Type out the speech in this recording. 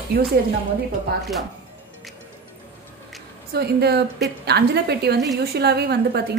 Usage நம்ம வந்து இப்போ பார்க்கலாம். ஸோ இந்த அஞ்சலை பெட்டி வந்து யூஸ்வலாகவே வந்து பார்த்திங்கன்னா